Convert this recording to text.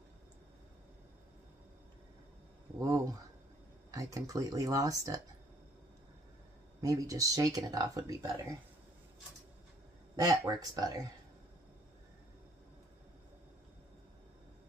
Whoa, I completely lost it. Maybe just shaking it off would be better. That works better.